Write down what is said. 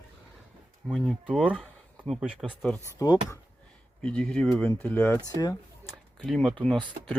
Монітор, кнопочка старт-стоп, підігрів і вентиляція. Клімат у нас.